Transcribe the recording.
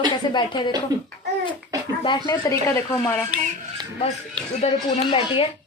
कैसे बैठे हैं देखो, बैठने का तरीका देखो हमारा। बस उधर पूनम बैठी है।